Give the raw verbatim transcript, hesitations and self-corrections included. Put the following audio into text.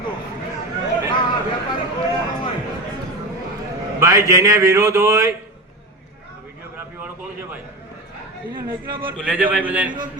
ભાઈ, જેને વિરોધ હોય, વિડીયોગ્રાફી વાળો કોણ છે ભાઈ? તું લેજે ભાઈ બધાને.